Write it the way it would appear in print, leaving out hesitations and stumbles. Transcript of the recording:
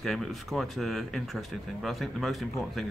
Game. It was quite an interesting thing, but I think the most important thing